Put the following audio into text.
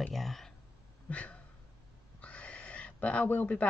But yeah. But I will be back.